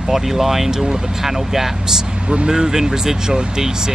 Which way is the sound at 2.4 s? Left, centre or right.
Right.